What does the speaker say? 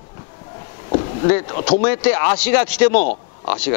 で、止めて足が来ても、足が。